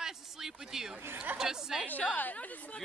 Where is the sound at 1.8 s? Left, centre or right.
Left.